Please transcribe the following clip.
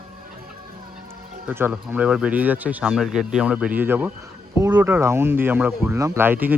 তো চলো আমরা এবার বেরিয়ে যাচ্ছি, সামনের গেট দিয়ে আমরা বেরিয়ে যাব। পুরোটা রাউন্ড দিয়ে আমরা ঘুরলাম। লাইটিংয়ের।